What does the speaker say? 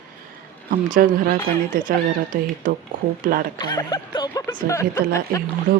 आमच्या घरात आणि त्याच्या घरातही तो खूप लाडका आहे. सगळे त्याला एवढं.